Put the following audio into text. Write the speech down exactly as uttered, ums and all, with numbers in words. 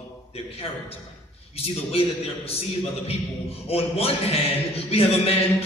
Their character. You see the way that they are perceived by the people. On one hand, we have a man who